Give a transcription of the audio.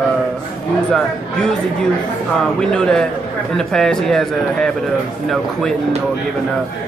Use the youth. We knew that in the past he has a habit of quitting or giving up.